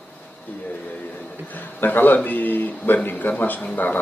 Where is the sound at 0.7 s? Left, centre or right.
Left.